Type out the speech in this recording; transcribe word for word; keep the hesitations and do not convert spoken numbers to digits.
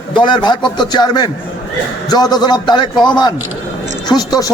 দলের ভারপ্রাপ্ত চেয়ারম্যান জনতা জনাব তারেক রহমান সুস্থ।